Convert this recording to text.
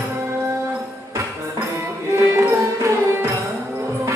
(no speech)